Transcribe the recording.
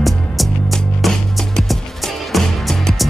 (no speech)